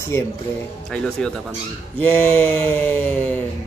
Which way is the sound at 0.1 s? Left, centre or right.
Left.